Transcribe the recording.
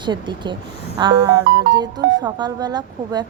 দিকে। আর যেহেতু সকালবেলা খুব।